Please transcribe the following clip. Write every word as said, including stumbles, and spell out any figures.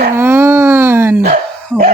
Yan.